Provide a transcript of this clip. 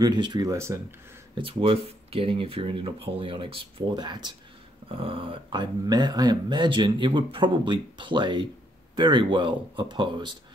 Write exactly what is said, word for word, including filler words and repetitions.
Good history lesson. It's worth getting if you're into Napoleonics for that. Uh, I, ma- I imagine it would probably play very well opposed.